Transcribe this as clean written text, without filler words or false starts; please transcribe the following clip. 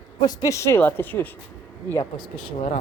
Поспішила, ти чуєш? І я поспішила рано.